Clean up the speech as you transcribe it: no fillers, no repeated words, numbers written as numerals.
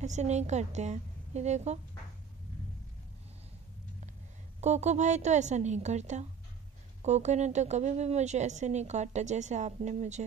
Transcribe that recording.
ऐसे नहीं करते हैं। ये देखो, कोको भाई तो ऐसा नहीं करता। कोको ने तो कभी भी मुझे ऐसे नहीं काटा जैसे आपने मुझे।